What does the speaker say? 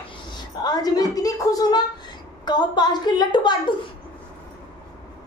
आज मैं इतनी खुश हूँ ना, कहो 5 किलो लड्डू बांट दूँ।